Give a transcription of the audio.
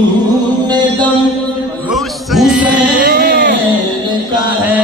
में दम हुसैन का है।